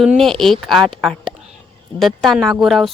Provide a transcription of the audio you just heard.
0188. Datta Nagorao.